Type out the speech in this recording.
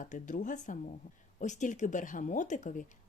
Друга самого. Ось тільки Бергамотикові.